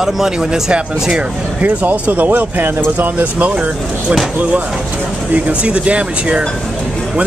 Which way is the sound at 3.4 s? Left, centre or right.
Right.